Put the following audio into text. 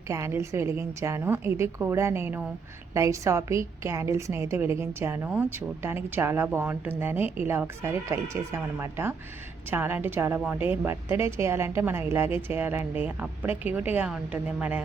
Candles వెలిగించాను. ఇది కూడా నేను లైట్స్ ఆపి క్యాండిల్స్ని అయితే వెలిగించాను. చూడటానికి చాలా బాగుంటుందని ఇలా ఒకసారి ట్రై చేసామన్నమాట. చాలా అంటే చాలా బాగుంటాయి. బర్త్డే చేయాలంటే మనం ఇలాగే చేయాలండి, అప్పుడే క్యూట్గా ఉంటుంది మన.